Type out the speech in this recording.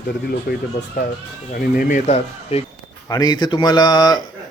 दर्दी लोक इथे बसतात आणि नेहमी येतात एक. आणि इथे तुम्हाला.